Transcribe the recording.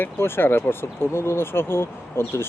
1 পয়সা, 2.5% প্রণোদনা সহ 29।